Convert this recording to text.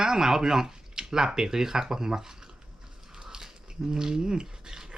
มาว่าพี่น้องลาบเป็ดคือคักว่าผมว่า